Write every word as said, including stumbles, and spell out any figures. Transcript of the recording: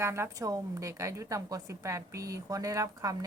การรับชม เด็กอายุต่ำกว่า สิบแปด ปี ควรได้รับคำ